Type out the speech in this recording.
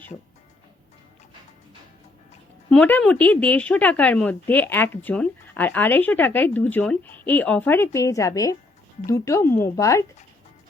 মোটামুটি 150 টাকার মধ্যে একজন আর 250 টাকায় দুজন এই অফারে পেয়ে যাবে দুটো মোবার্গ।